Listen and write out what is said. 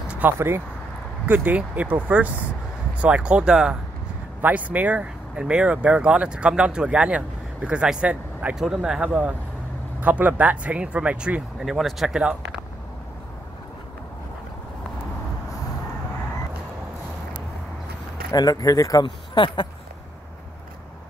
Half a day. Good day, April 1st. So I called the vice mayor and mayor of Barrigada to come down to Agana because I told them I have a couple of bats hanging from my tree and they want to check it out. And look, here they come.